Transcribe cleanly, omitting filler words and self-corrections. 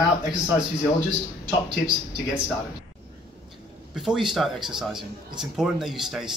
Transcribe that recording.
Our exercise physiologist, top tips to get started. Before you start exercising, it's important that you stay